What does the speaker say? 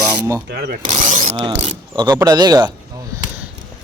అమ్మో. ఒకప్పుడు అదేగా.